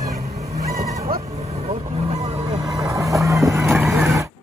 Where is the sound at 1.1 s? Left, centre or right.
Right.